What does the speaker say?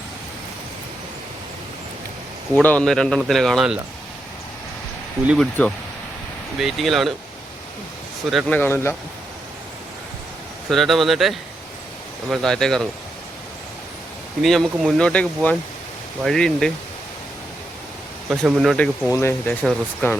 കൂടെ വന്ന് രണ്ടെണ്ണത്തിനെ കാണാനില്ല. പുലി പിടിച്ചോ? വെയിറ്റിങ്ങിലാണ്. സുരേട്ടനെ കാണില്ല. സുരേട്ടൻ വന്നിട്ട് നമ്മൾ താഴത്തേക്ക് ഇറങ്ങും. ഇനി നമുക്ക് മുന്നോട്ടേക്ക് പോകാൻ വഴിയുണ്ട്, പക്ഷെ മുന്നോട്ടേക്ക് പോകുന്നത് ലേശം റിസ്ക്കാണ്.